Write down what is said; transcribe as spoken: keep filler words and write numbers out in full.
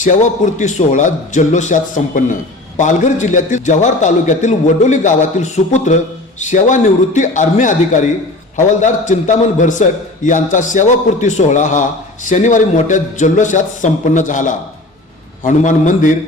सेवापूर्ती सोहळा जल्लोषात संपन्न. पालघर जिल्ह्यातील जव्हार तालुक्यातील वडोली गावातील सुपुत्र, सेवानिवृत्ती आर्मी अधिकारी हवालदार चिंतामण भरसट यांचा सेवापूर्ती सोहळा हा शनिवारी मोठ्या जल्लोषात संपन्न झाला. हनुमान मंदिर.